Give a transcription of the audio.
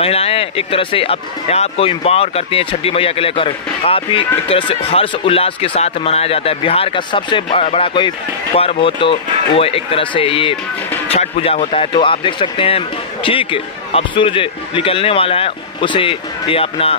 महिलाएं एक तरह से अपने आप को एम्पावर करती हैं छठी मैया के लेकर। काफ़ी एक तरह से हर्ष उल्लास के साथ मनाया जाता है। बिहार का सबसे बड़ा कोई पर्व हो तो वो एक तरह से ये छठ पूजा होता है। तो आप देख सकते हैं ठीक अब सूरज निकलने वाला है, उसे ये अपना।